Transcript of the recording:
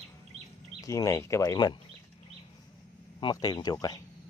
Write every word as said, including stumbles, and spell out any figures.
Chiên này cái bẫy mình mất tiền chuột rồi.